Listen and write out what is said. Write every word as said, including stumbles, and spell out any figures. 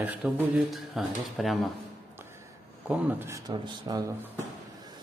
Что будет? А, здесь прямо комната, что ли, сразу.